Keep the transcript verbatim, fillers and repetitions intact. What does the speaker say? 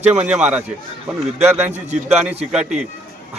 म्हणजे मारायचे, पण विद्यार्थ्यांची जिद्द आणि चिकाटी.